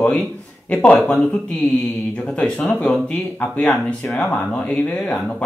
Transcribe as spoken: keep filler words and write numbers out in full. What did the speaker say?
E poi, quando tutti i giocatori sono pronti, apriranno insieme la mano e riveleranno.